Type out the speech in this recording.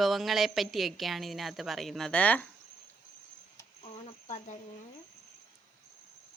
വിഭവങ്ങളെ പറ്റിയൊക്കെയാണ് ഇതിനകത്ത് പറയുന്നത്. ഓണപ്പദങ്ങൾ.